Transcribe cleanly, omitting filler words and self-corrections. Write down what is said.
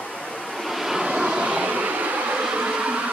(no speech)